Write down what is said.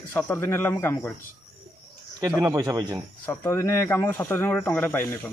17 ଦିନ ହେଲା ମୁଁ କାମ କରିଛି। କେତେ ଦିନ ପଇସା ପାଇଛନ୍ତି? 17 ଦିନ କାମ, 17 ଦିନ ଗୋଟେ ଟଙ୍କାଟେ ପାଇନି।